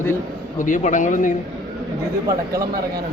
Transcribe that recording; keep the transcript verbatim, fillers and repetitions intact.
പുതിയ പടങ്ങൾ എന്തെങ്കിലും? പുതിയത് പടക്കളം ഇറങ്ങാനുണ്ട്.